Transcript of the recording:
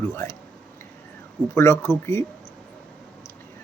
হয়। উপলক্ষ কি?